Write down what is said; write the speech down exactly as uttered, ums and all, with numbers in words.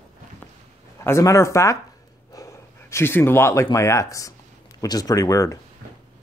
As a matter of fact, she seemed a lot like my ex, which is pretty weird.